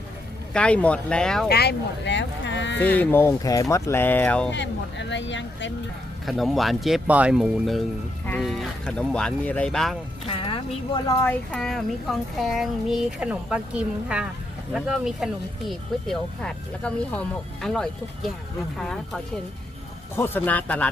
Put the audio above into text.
ใกล้หมดแล้ว ได้หมดแล้วค่ะ 4 โมงแขหมดแล้ว แค่หมดอะไรยังเต็ม ขนมหวานเจ๊ปอยหมู่หนึ่ง ค่ะ มีขนมหวานมีอะไรบ้าง ค่ะ มีบัวลอยค่ะ มีคองแคง มีขนมปลากิมค่ะ แล้วก็มีขนมจีบก๋วยเตี๋ยวผัด แล้วก็มีห่อหมกอร่อยทุกอย่างนะคะ ขอเชิญ โฆษณาตลาด